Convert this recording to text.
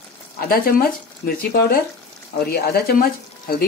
आधा चम्मच मिर्ची पाउडर और ये आधा चम्मच हल्दी।